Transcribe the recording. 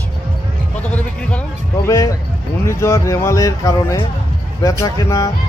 কত করে বিক্রি করেন? তবে ঘূর্ণিঝড় রেমালের কারণে বেচা কেনা